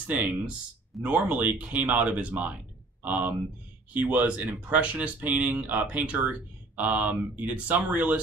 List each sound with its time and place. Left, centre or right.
0.0 s speech: centre